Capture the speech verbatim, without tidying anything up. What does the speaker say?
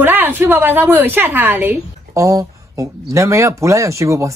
ဘလာအောင်ရွှေပေါ်ပါစားမွေးကိုရှက်ထားတာလေ။ အော်ဟိုနာမည်ကဘူလိုက်ရရွှေဘိုပေါ်။